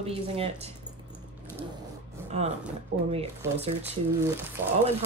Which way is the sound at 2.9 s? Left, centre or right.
Right.